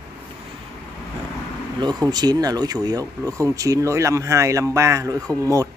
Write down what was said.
Lỗi 09 là lỗi chủ yếu, lỗi 09, lỗi 52, 53, lỗi 01.